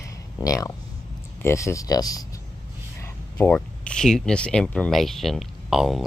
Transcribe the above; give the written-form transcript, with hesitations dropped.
Now, this is just for cuteness information only.